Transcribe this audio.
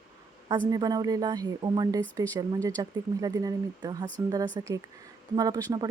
आज मी बनवलेला आहे woman day special, म्हणजे जागतिक महिला दिनानिमित्त हा सुंदर असा केक. तुम्हाला प्रश्न पडला.